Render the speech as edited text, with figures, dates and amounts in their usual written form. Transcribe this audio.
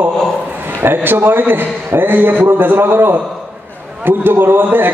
Ek somoy ei puron desona gorot, pujjo Bonobhante ek